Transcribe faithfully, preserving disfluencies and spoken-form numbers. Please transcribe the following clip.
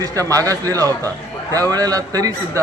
मागासलेला होता त्यावेळेला तरीसुद्धा.